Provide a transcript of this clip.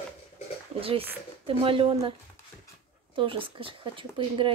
Джесси, ты малена. Тоже скажи, хочу поиграть.